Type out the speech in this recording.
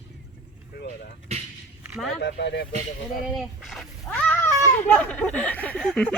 มา ไปไปเดี๋ยว เดี๋ยวเดี๋ยวเดี๋ยว